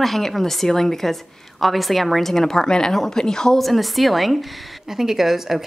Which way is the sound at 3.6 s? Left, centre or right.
Centre.